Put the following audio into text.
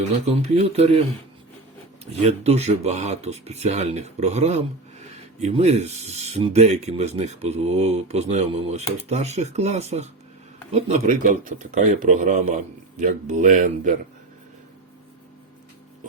На комп'ютері є дуже багато спеціальних програм, і ми з деякими з них познайомимося в старших класах. От, наприклад, така є програма, як Blender.